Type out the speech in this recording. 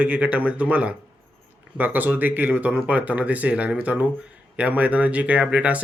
गटामध्ये तुम्हाला बकासूर देखील मित्रांनो पळताना दिसेल. आणि मित्रांनो, या मैदानात जी काही अपडेट असेल.